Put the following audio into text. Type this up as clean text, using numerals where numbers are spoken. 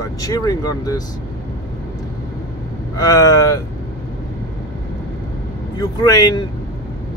Cheering on this. Ukraine.